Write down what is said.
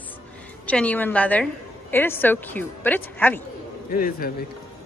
Genuine leather. It is so cute, but it's heavy. It is heavy.